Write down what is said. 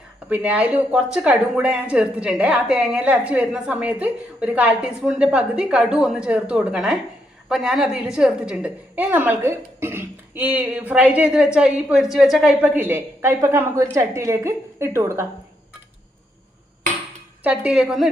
പിന്നെ അതിൽ കുറച്ച് കടുവും കൂടെ ഞാൻ ചേർത്തിട്ടുണ്ട്. ആ തേങ്ങയിൽ അരച്ച് വരുന്ന സമയത്ത് ഒരു 1/4 ടീസ്പൂണിന്റെ പകുതി കടു ഒന്ന് ചേർത്ത് കൊടുക്കണേ. അപ്പം ഞാൻ അതിൽ ചേർത്തിട്ടുണ്ട്. ഇനി നമ്മൾക്ക് ഈ ഫ്രൈ ചെയ്ത് വെച്ച ഈ പൊരിച്ച് വെച്ച കയ്പ്പക്കയില്ലേ, കയ്പ്പക്ക നമുക്കൊരു ചട്ടിയിലേക്ക് ഇട്ട് കൊടുക്കാം. ചട്ടിയിലേക്കൊന്ന്.